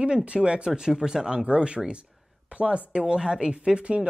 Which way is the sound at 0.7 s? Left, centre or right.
Centre.